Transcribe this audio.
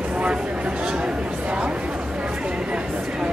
More.